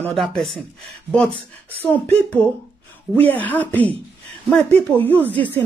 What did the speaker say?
Another person. But some people were happy. My people, use this thing.